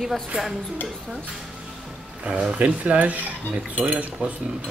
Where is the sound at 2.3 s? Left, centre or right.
Right.